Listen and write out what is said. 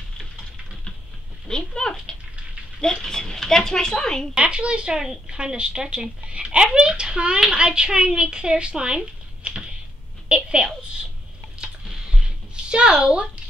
It morphed. That's my slime. Actually starting kind of stretching. Every time I try and make clear slime, it fails. So